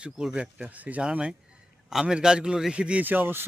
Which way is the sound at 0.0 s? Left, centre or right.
Centre.